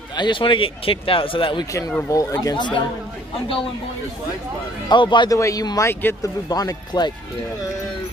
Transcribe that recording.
I just want to get kicked out so that we can revolt against them. I'm going, boys. Oh, by the way, you might get the bubonic plague here.